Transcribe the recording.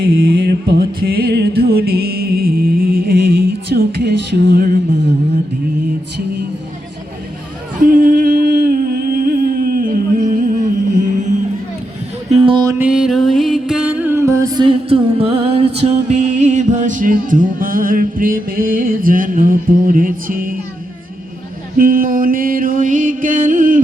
পথের ধুলি এই চোখে সুরমা দিয়েছি। মনের ওই ক্যানভাসে তোমার ছবি ভাসে, তোমার প্রেমে যেন পড়েছি। মনের ওই।